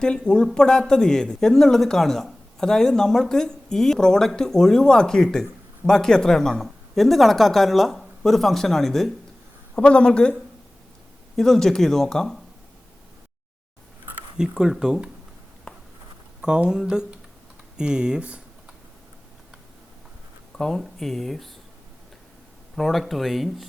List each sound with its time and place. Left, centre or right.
0.0 s a woman's voice: centre
9.7 s a woman's voice: centre
11.3 s a woman's voice: centre
14.3 s speech: centre
16.4 s speech: centre
20.6 s speech: centre
22.7 s speech: centre